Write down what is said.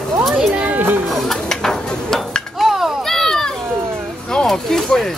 No, ¿quién fue?